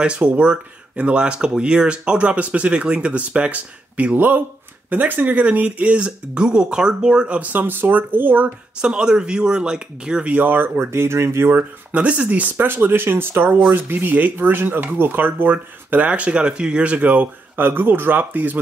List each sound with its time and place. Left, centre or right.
0.0 s speech: right
7.3 s speech: right
7.6 s speech: right
8.8 s speech: centre
10.3 s speech: right
10.8 s speech: right
11.5 s speech: right